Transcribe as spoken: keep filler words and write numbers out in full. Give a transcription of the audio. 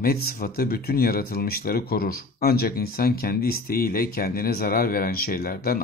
Samet sıfatı bütün yaratılmışları korur. Ancak insan kendi isteğiyle kendine zarar veren şeylerden.